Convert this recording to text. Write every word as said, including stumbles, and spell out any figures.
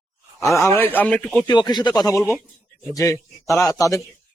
আ- আমরা আমরা একটু কর্তৃপক্ষের সাথে কথা বলবো যে তারা তাদের।